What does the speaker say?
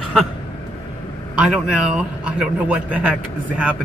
I don't know. I don't know what the heck is happening.